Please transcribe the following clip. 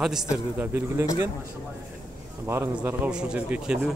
Хадистерде да белгиленген. Баарыңыздарга ушул жерге келүү.